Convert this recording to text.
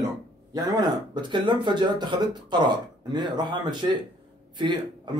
يعني وأنا بتكلم فجأة اتخذت قرار اني راح اعمل شيء في.